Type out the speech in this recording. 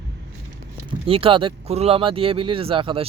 Yıkadık. Kurulama diyebiliriz arkadaşlar.